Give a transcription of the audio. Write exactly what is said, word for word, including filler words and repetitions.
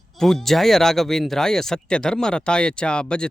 ಪೂಜ್ಯಾಯ ರಾಘವೇಂದ್ರಾಯ ಸತ್ಯಧರ್ಮರತಾಯ ಚ ಭಜ.